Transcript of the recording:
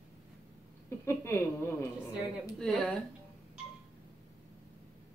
Just staring at me. Yeah.